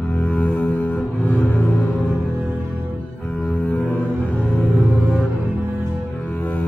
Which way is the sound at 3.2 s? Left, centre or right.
Left.